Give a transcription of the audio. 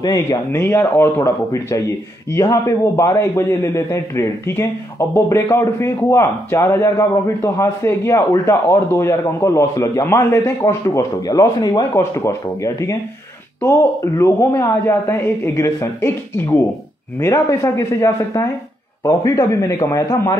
हैं क्या? नहीं यार, और थोड़ा प्रॉफिट चाहिए। यहाँ पे वो 12-1 बजे ले लेते हैं ट्रेड, ठीक है। अब वो ब्रेकआउट फेक हुआ, 4000 का प्रॉफिट तो हाथ से गया, उल्टा और 2000 का उनको लॉस लग गया। मान लेते हैं cost to cost हो गया, लॉस नहीं हुआ है, cost to cost हो गया, ठीक है। तो लोगों में आ जाता है एक एग्रेशन, एक ईगो, मेरा पैसा कैसे जा सकता है, प्रॉफिट अभी मैंने कमाया था।